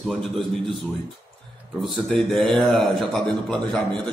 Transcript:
Do ano de 2018. Para você ter ideia, já está dentro do planejamento.